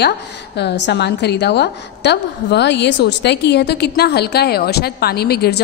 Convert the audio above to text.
सामान खरीदा हुआ, तब वह ये सोचता है कि यह तो कितना हल्का है और शायद पानी में गिर।